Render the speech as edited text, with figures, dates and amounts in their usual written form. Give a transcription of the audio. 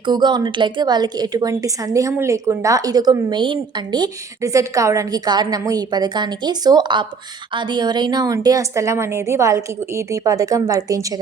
ఎక్కువగా ఉన్నట్లయితే వాళ్ళకి ఎటువంటి సందేహము లేకుండా ఇది ఒక మెయిన్ అండి రిజెక్ట్ కావడానికి కారణము ఈ పథకానికి. సో అది ఎవరైనా ఉంటే ఆ స్థలం అనేది వాళ్ళకి ఇది పథకం వర్తించదు.